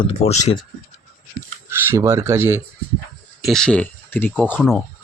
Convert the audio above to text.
ভারতবর্ষের সেবার কাজে এসে তিনি কখনো।